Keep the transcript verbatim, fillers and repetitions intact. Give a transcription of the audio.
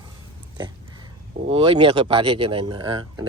แต่โอ้ยเมียข่อยปาเทศจังไดนะอ่ะ